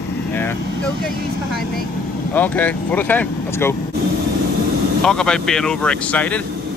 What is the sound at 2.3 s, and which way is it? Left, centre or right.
Speech, centre.